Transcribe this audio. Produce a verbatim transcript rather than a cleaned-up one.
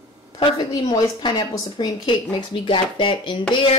Perfectly moist pineapple supreme cake mix. We got that in there.